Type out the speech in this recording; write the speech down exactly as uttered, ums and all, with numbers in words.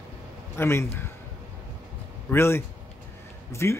I mean, really? If you